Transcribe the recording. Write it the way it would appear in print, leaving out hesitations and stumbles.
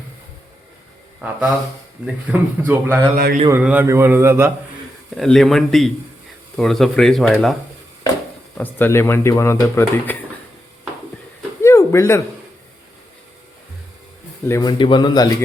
आता एकदम झोप लागायला लागली म्हणून आम्ही बनवतो आता लेमन टी, थोडंसं फ्रेश व्हायला. मस्त लेमन टी बनवतोय प्रतीक. You builder. Lemon tea बनवून झाली की.